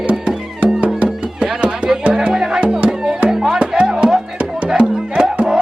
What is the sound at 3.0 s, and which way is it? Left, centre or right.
Music, right.